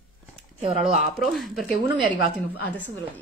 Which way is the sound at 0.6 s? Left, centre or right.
Right.